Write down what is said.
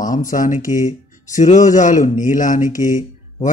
మాంసానికి, శిరోజాలు నీలానికి.